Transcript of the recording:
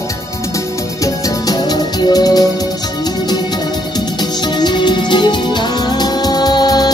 踮在黑暗中，想你啊，想情人。